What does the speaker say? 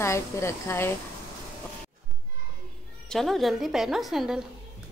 Side पे रखा है। चलो जल्दी पहनो सैंडल।